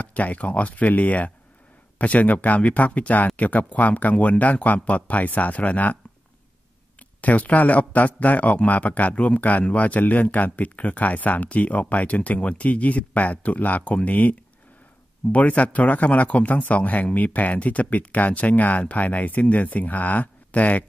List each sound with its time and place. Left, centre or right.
0.0 s a man's voice: left
7.2 s a man's voice: left
15.3 s a man's voice: left